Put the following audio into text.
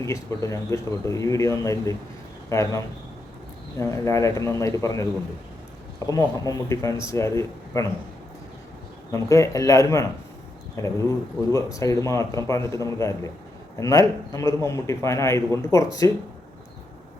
എനിക്ക് ഇഷ്ടപ്പെട്ടു, ഞങ്ങൾക്ക് ഇഷ്ടപ്പെട്ടു, ഈ വീഡിയോ നന്നായിട്ടുണ്ട്, കാരണം ലാലേട്ടൻ നന്നായിട്ട് പറഞ്ഞത് കൊണ്ട്. അപ്പോൾ മമ്മൂട്ടി ഫാൻസുകാർ പിണങ്ങും. നമുക്ക് എല്ലാവരും വേണം, അല്ല ഒരു സൈഡ് മാത്രം പറഞ്ഞിട്ട് നമ്മൾ കാര്യമില്ല. എന്നാൽ നമ്മളൊരു മമ്മൂട്ടി ഫാൻ ആയതുകൊണ്ട് കുറച്ച്.